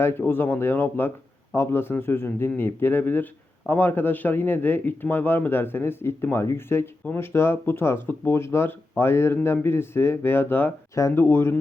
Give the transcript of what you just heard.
Belki o zaman da Jan Oblak ablasının sözünü dinleyip gelebilir. Ama arkadaşlar yine de ihtimal var mı derseniz ihtimal yüksek. Sonuçta bu tarz futbolcular ailelerinden birisi veya da kendi uğrunda.